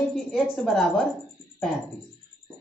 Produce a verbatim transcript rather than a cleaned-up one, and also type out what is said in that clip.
कि x बराबर पैंतीस।